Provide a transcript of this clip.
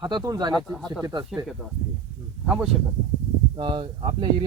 हातातून जाण्याची शक्यता असते. शक्यता असते, थांबू शकत नाही. आपल्या एरिया.